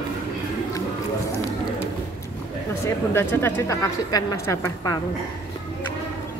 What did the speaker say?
Nasi Bunda aja tadi tak kasihkan Mas Japah paruh.